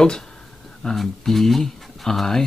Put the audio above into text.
B, I.